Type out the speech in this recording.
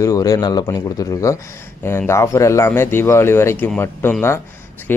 ஒரே நாளில் பண்ணி கொடுத்துட்ருக்கோம். இந்த ஆஃபர் எல்லாமே தீபாவளி வரைக்கும் மட்டும்தான்.